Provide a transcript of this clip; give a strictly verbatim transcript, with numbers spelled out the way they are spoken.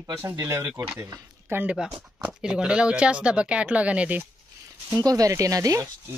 Percent delivery ಕೊಡ್ತೀವಿ. ఖండిపా. ఇదిగోండి, ఇలా వచ్చేస్తుంది అబ్బా క్యాట్లాగ్ అనేది. ఇంకో వెరైటీ అది. ನೆಕ್ಸ್ಟ್.